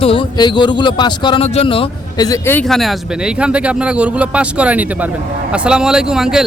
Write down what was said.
তো এই গরুগুলো পাশ করানোর জন্য এই যে এইখানে আসবেন, এইখান থেকে আপনারা গরুগুলো পাশ করায় নিতে পারবেন। আসসালামু আলাইকুম আঙ্কেল।